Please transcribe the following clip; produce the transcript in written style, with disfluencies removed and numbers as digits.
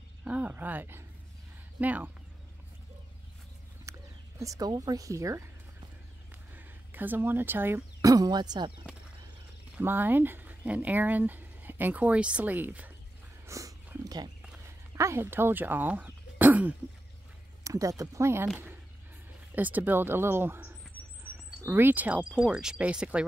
All right. Now, let's go over here because I want to tell you what's up. Mine and Aaron and Corey's sleeve. Okay. I had told you all that the plan is to build a little retail porch basically.